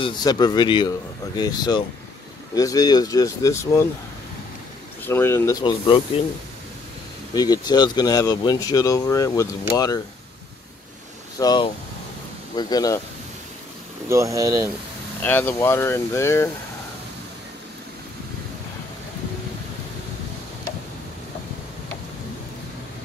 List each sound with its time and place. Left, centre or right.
0.0 s speech: centre
5.0 s speech: centre
7.3 s speech: centre
11.3 s speech: centre
14.0 s speech: centre
15.2 s speech: centre